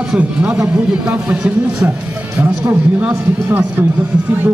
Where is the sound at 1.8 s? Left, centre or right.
Right.